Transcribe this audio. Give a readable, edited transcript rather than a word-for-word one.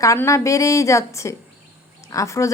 কান্না বেড়েই যাচ্ছে। আফরোজা।